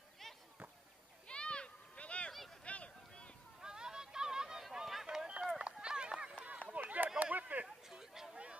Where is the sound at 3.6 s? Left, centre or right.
Centre.